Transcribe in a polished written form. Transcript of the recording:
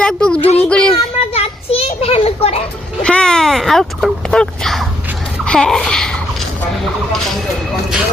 একটু জুম করে। আমরা যাচ্ছি ভ্যান করে। হ্যাঁ, আর একটু, হ্যাঁ।